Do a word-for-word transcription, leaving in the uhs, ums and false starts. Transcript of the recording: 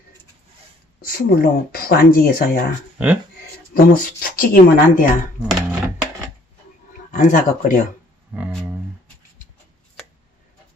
숨을 너무 푹 안 지게서야. 예? 너무 푹 지기면 안 돼야. 음, 안 사가 끓여. 음.